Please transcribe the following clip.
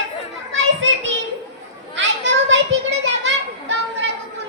पैसे देईन. ऐका हो बाई, तिकडे जागा डोंगरात.